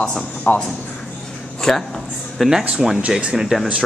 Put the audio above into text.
Awesome, awesome. Okay, the next one Jake's going to demonstrate.